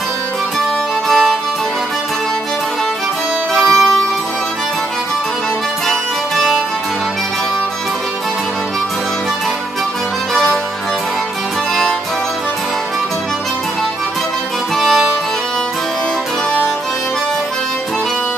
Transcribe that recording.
(no speech)